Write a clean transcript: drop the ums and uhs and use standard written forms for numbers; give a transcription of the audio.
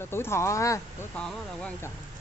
Tuổi thọ ha, tuổi thọ nó là quan trọng.